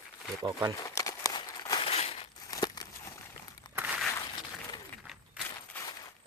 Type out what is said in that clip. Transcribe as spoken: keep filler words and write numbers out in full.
เก็บออกก่อน